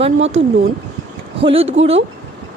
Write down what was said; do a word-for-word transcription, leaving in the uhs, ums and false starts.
মতো নুন, হলুদ গুঁড়ো।